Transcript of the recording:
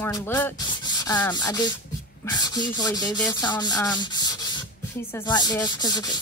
Look. I do usually do this on pieces like this because if it's